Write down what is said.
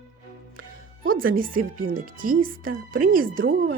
От замісив півник тіста, приніс дрова.